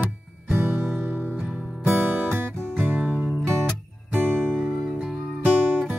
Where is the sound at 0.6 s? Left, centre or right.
Right.